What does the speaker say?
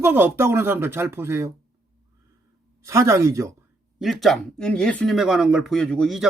휴가가 없다고 하는 사람들 잘 보세요. 4장이죠. 1장은 예수님에 관한 걸 보여주고 2장.